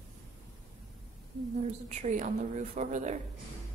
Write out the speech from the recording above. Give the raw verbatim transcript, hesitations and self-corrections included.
There's a tree on the roof over there.